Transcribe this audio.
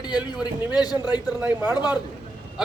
ಅಡಿಯಲ್ಲಿ ಇವರಿಗೆ ನಿವೇಶನ ರಹಿತರನ್ನಾಗಿ ಮಾಡಬಾರ್ದು.